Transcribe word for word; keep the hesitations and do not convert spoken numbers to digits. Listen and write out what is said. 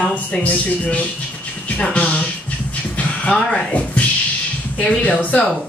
Bounce thing that you do. Uh-uh. All right. Here we go. So.